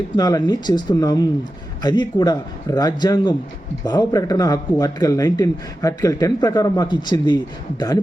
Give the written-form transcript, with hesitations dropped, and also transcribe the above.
ప్రయత్నాలన్నీ చేస్తున్నాము. అది కూడా రాజ్యాంగం భావ ప్రకటన హక్కు ఆర్టికల్ 19, ఆర్టికల్ 10 ప్రకారం మాకు ఇచ్చింది. దాని.